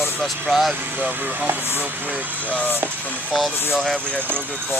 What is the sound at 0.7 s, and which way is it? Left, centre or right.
Speech, right.